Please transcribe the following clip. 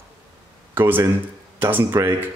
Goes in, doesn't break.